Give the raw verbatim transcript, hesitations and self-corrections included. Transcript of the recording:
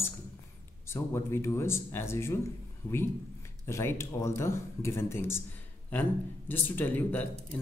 So what we do is, as usual, we write all the given things. And just to tell you that in